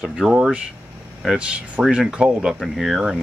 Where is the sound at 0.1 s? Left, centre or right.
Centre.